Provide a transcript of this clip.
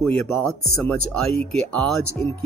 को ये बात समझ आई कि आज इनकी।